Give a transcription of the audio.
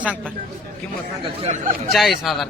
सांगता? किंमत सांगा 40,000. 40,000.